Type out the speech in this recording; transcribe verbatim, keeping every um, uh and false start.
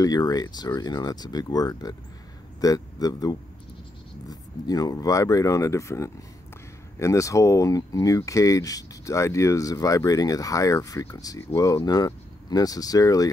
Ameliorates, or, you know, that's a big word, but that the, the, you know, vibrate on a different, and this whole new cage idea is vibrating at higher frequency. Well, not necessarily.